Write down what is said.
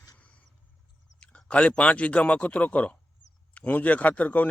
ખાલી 5 વીઘામાં અખતરો કરો. હું જે ખાતર કહું ને.